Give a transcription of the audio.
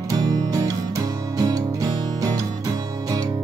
(no speech)